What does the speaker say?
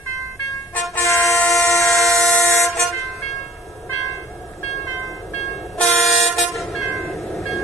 (no speech)